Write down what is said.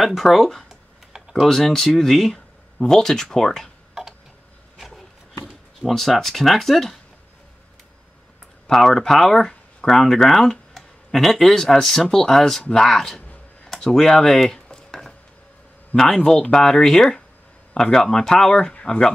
Red probe goes into the voltage port. Once that's connected, power to power, ground to ground, and it is as simple as that. So we have a 9-volt battery here. I've got my power, I've got